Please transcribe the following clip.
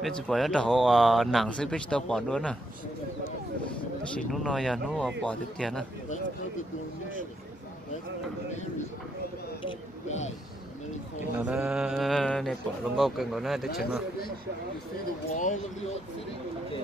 Bây giờ bỏ ra họ nặng sẽ biết tao bỏ luôn nè. Chỉ nó nói là nó bỏ được tiền nè. Nó nè bỏ lông gâu cái nó để cho nó.